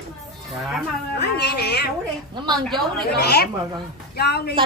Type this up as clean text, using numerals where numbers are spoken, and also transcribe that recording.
Dạ. Cảm ơn. Nói nghe nè. Chú đi. Cảm ơn chú đi. Đẹp. Cảm ơn con. Cho đi.